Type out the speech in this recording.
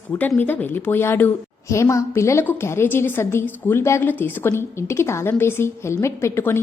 Scooter మీద వెళ్లిపోయాడు. హేమ పిల్లలకు క్యారేజీలు సర్ది స్కూల్ బ్యాగులు తీసుకుని ఇంటికి తాళం వేసి హెల్మెట్ పెట్టుకుని.